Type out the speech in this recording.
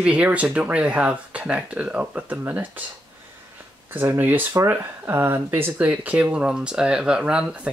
TV here, which I don't really have connected up at the minute because I have no use for it. And basically the cable runs, I have a ran, I think.